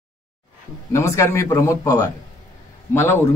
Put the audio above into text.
नमस्कार, मी प्रमोद पवार. मला.